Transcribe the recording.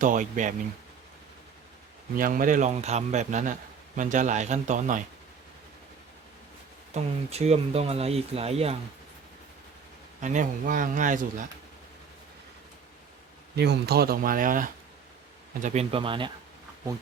ต่ออีกแบบหนึ่ง ผมยังไม่ได้ลองทำแบบนั้นอ่ะ มันจะหลายขั้นตอนหน่อย ต้องเชื่อมต้องอะไรอีกหลายอย่าง อันนี้ผมว่าง่ายสุดละ นี่ผมทอดออกมาแล้วนะ มันจะเป็นประมาณเนี้ย วง